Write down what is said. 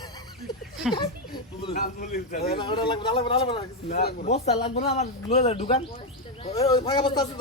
ওটা লাগবে না, লাগবে না, লাগবে না, কিছু লাগবে না। বস্তা লাগবে না আমার, লয়ে যায় ঢুকান। ওই ফাঁকা বস্তা আছে।